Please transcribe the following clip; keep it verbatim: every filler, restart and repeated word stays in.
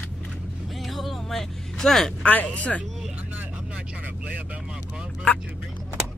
Man, hold on, man. Son, I, son. Dude, I'm not, I'm not trying to play about my car, bro. I, Just bring my car.